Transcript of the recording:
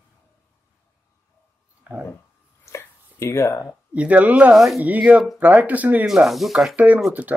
ಈಗ ಇದೆಲ್ಲ ಈಗ ಪ್ರಾಕ್ಟೀಸ್ ಇಲ್ಲ. ಅದು ಕಷ್ಟ ಏನು ಗೊತ್ತುಂಟ?